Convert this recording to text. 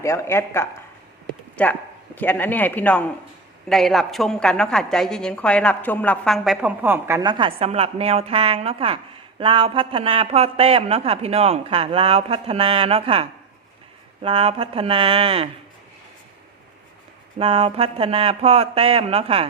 เดี๋ยวแอดก็ จะเขียนอันนี้ให้พี่น้องได้รับชมกันเนาะค่ะใจเย็นๆคอยรับชมรับฟังไปพร้อม ๆ กันเนาะค่ะสำหรับแนวทางเนาะค่ะลาวพัฒนาพ่อแต้มเนาะค่ะ พี่น้องค่ะลาวพัฒนาเนาะค่ะ ลาวพัฒนา ลาวพัฒนาพ่อแต้มเนาะค่ะ